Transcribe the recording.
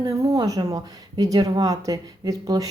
Не можемо відірвати від площини.